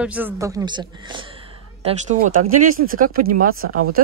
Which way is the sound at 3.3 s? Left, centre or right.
Right.